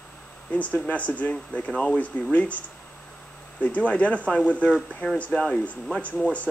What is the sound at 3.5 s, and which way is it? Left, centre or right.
Speech, left.